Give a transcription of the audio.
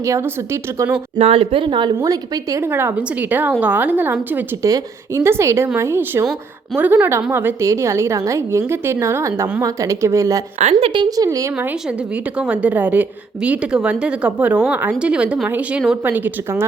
எங்கேயாவது சுத்திட்டு இருக்கணும், 4 பேர் 4 மூலைக்கு போய் தேடுங்கடா அப்படின்னு சொல்லிட்டு அவங்க ஆளுங்களை அமுச்சு வச்சுட்டு இந்த சைடு மகேஷும் முருகனோட அம்மாவை தேடி அலைகிறாங்க. எங்கே தேடினாலும் அந்த அம்மா கிடைக்கவே இல்லை. அந்த டென்ஷன்லேயே மகேஷ் வந்து வீட்டுக்கும் வந்துடுறாரு. வீட்டுக்கு வந்ததுக்கப்புறம் அஞ்சலி வந்து மகேஷே நோட் பண்ணிக்கிட்டு இருக்காங்க.